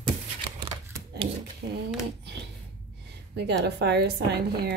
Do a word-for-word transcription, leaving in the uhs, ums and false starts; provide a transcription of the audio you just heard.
Okay. We got a fire sign here.